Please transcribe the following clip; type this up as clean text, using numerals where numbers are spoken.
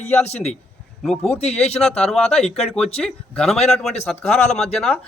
ఇవ్వాల్సింది. నువ్వు పూర్తి చేసిన తర్వాత ఇక్కడికి వచ్చి ఘనమైనటువంటి సత్కారాల మధ్యన.